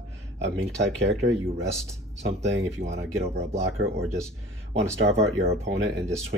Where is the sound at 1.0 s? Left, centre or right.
Right.